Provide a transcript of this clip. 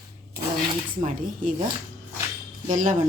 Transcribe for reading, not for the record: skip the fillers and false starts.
ಎಲ್ಲವನ್ನು ಮಿಕ್ಸ್ ಮಾಡಿ ಈಗ ಬೆಲ್ಲವನ್ನು.